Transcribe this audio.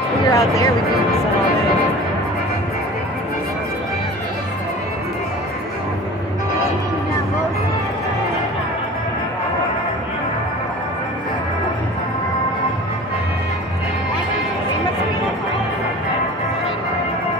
We were out there, we'd be in the sun all day. They must be.